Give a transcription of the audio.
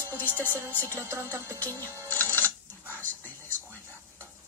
Pudiste hacer un ciclotrón tan pequeño. Vas de la escuela.